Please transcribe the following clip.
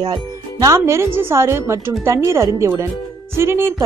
நாம் நெருஞ்சி சாறு மற்றும் தண்ணீர் அருந்தியவுடன் சிறுநீர்.